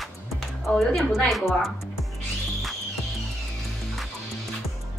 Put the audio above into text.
哦，有点不耐刮。